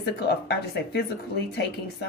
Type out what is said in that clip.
I just say physically taking